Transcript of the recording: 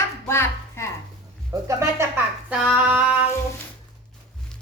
วับค่ะ เออ ก็มาแต่ปากซอง